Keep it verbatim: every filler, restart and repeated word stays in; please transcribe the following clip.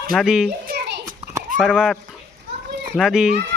નદી, પર્વત, નદી.